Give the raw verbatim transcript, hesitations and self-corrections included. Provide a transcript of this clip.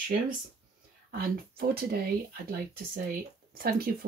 Shoes. And for today, I'd like to say thank you for